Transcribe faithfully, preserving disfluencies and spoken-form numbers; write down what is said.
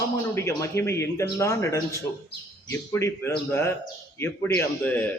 ராமனுடைய மகிமை எங்கெல்லாம் நடந்துச்சோ, எப்படி பிறந்தார், எப்படி அந்த.